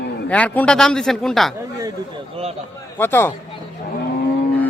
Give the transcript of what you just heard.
আর কোনটা দাম দিচ্ছেন? কোনটা কত?